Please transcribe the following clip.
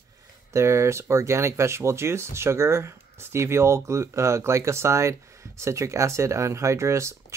There's organic vegetable juice, sugar, steviol glycoside, citric acid anhydrous,